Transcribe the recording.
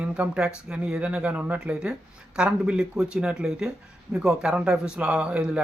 Income tax కానీ ఏదైనా కానీ ఉన్నట్లయితే, కరెంట్ బిల్ ఎక్కువ వచ్చినట్లయితే మీకు కరెంట్ ఆఫీస్లో.